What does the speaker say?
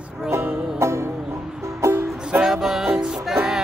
Throne, seven.